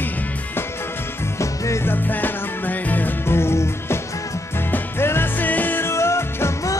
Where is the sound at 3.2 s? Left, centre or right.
Left.